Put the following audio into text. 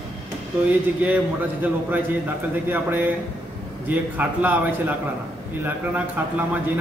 તો એ જગ્યાએ motor chisel વપરાય છે. દાખલા તરીકે આપણે જે ખાટલા આવે છે લાકડાના, એ લાકડાના ખાટલામાં જેના